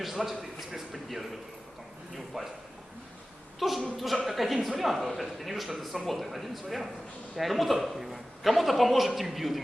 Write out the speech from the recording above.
Задача этот всплеск поддерживать уже потом, не упасть. Тоже, ну, тоже как один из вариантов, опять-таки, я не говорю, что это сработает, один из вариантов. Кому-то поможет тимбилдинг.